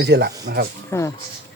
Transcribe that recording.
ซี่ล่ะนะครับ ค่ะ